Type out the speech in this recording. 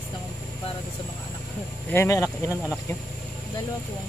Naman po para doon sa mga anak ko. Eh, may anak, ilan anak niyo? Dalawa po.